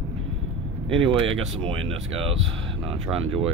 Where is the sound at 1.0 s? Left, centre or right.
Right.